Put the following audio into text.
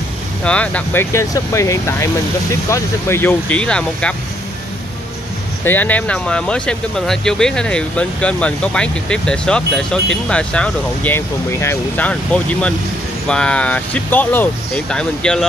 Đó, đặc biệt trên Shopee hiện tại mình có ship có trên Shopee dù chỉ là một cặp. Thì anh em nào mà mới xem kênh mình hay chưa biết thì bên kênh mình có bán trực tiếp tại shop tại số 936 đường Hậu Giang, phường 12, quận 6, thành phố Hồ Chí Minh và ship code luôn. Hiện tại mình chơi.